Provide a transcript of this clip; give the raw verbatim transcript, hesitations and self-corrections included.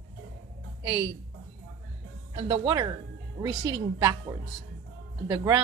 A the water receding backwards. The ground.